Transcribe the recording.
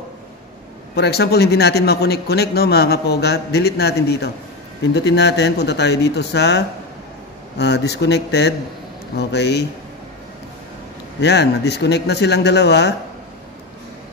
For example, hindi natin ma-connect-connect, no, mga kapoga. Delete natin dito. Pindutin natin, punta tayo dito sa disconnected. Okay. Yan, na-disconnect na silang dalawa.